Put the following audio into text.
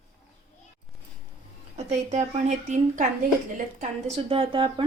आता इथे आपण हे 3 कांदे घेतलेले आहेत. कांदेसुद्धा आता आपण